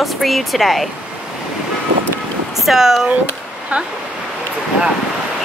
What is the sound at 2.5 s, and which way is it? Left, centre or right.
Speech, centre.